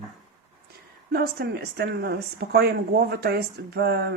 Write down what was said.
No z tym spokojem głowy to jest w,